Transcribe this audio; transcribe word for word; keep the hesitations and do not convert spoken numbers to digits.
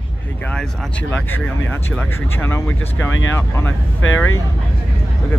Hey guys, Archie Luxury on the Archie Luxury channel. We're just going out on a ferry. Look at